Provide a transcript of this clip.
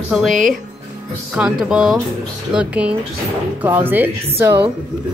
Play comfortable looking closet. So.